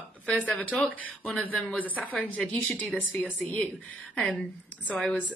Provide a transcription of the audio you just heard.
First ever talk. One of them was a Sapphire and she said, you should do this for your CU. So I was